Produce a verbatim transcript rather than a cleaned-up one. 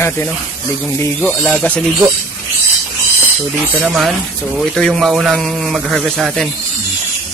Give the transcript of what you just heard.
Natin, no? Ligong-ligo, alaga sa ligo. So dito naman, so ito yung maunang mag-harvest natin.